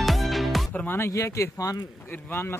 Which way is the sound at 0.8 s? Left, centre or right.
Left.